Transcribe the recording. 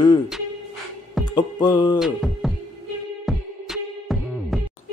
اوبا.